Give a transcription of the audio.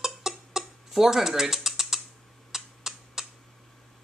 400.